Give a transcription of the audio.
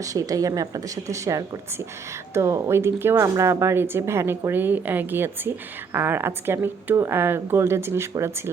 সেটাই আমি আপনাদের সাথে শেয়ার করছি। তো ওই দিনকেও আমরা আবার এই যে ভ্যানে করেই গিয়েছি। আর আজকে আমি একটু গোল্ডের জিনিস পরেছিলাম।